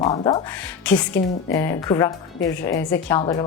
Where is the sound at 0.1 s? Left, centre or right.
Centre.